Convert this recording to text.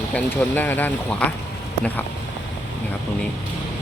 กันชนหน้าด้านขวานะครับ ตรงนี้